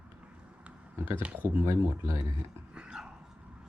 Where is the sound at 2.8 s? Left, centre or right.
Centre.